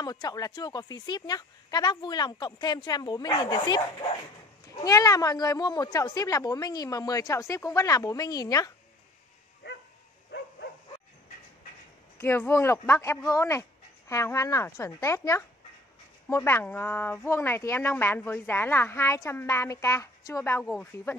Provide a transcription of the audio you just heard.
Một chậu là chưa có phí ship nhá. Các bác vui lòng cộng thêm cho em 40.000 tiền ship. Nghĩa là mọi người mua một chậu ship là 40.000 mà 10 chậu ship cũng vẫn là 40.000 nhá. Kiều vuông lộc bắc ép gỗ này, hàng hoa nở chuẩn Tết nhá. Một bảng vuông này thì em đang bán với giá là 230k, chưa bao gồm phí vận.